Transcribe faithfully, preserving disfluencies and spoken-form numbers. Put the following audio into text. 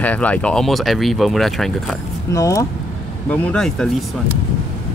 Have like got almost every Bermuda Triangle card. No, Bermuda is the least one.